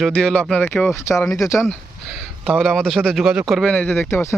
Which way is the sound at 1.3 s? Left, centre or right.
Left.